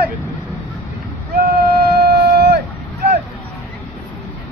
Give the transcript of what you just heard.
Right!